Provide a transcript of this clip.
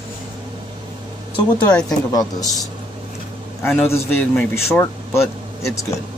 So what do I think about this? I know this video may be short, but it's good.